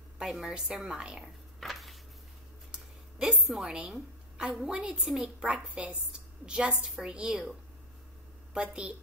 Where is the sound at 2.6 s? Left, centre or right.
Centre.